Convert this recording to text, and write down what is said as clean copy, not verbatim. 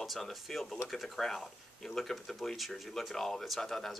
On the field, but look at the crowd. You look up at the bleachers, you look at all of it. So I thought that was